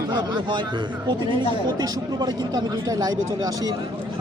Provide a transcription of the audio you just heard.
খেলাগুলো হয় প্রতিদিন, প্রতি শুক্রবারে কিন্তু আমি দুইটায় লাইভে চলে আসি।